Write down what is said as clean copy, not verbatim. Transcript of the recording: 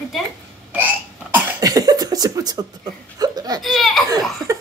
大丈夫、ちょっと。